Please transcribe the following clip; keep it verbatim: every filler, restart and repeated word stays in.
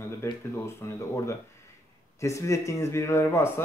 Ya da Berkeley'de olsun ya da orada tespit ettiğiniz birileri varsa.